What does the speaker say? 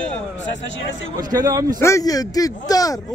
واش كاين عمي؟ هي دي الدار.